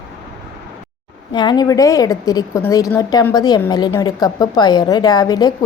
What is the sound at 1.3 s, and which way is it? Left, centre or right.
A woman's voice, centre.